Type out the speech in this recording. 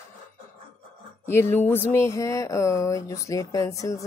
ये लूज में है जो स्लेट पेंसिल्स।